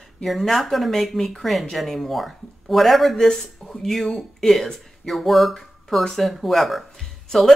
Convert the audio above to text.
You're not going to make me cringe anymore. Whatever this you is, your work, person, whoever. So